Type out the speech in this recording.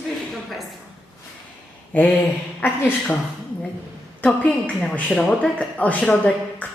Witam Państwa. Agnieszko, to piękny ośrodek, ośrodek,